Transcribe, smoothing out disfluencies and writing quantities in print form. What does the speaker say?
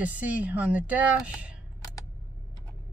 To see on the dash.